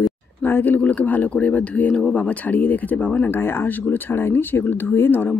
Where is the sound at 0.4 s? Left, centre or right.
Left.